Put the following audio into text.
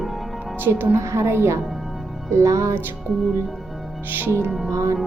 চেতনা হারাইয়া লাজ, কুল, শীল, মান।